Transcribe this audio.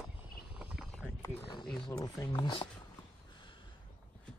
Right here, these little things.